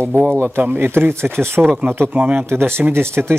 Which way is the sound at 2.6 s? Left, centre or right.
Right.